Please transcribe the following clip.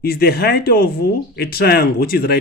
Is the height of a triangle, which is right.